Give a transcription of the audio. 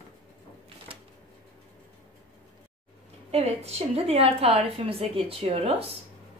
Evet, şimdi diğer tarifimize geçiyoruz.